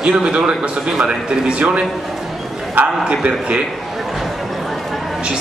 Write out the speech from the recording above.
Io non vedo l'ora che questo film vada in televisione, anche perché ci